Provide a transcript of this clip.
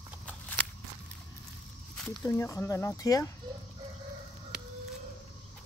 Ib tug nyob qhov ntawm no thiab.